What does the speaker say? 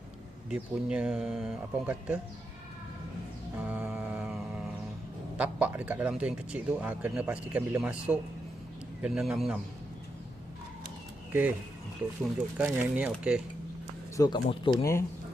Dia punya apa orang kata, tapak dekat dalam tu yang kecil tu, kena pastikan bila masuk kena ngam-ngam. Okey, untuk tunjukkan yang ni, okey. So kat motor ni.